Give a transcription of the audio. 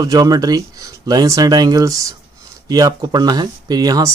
Geometry, lines and angles, ये आपको पढ़ना है। फिर यहाँ।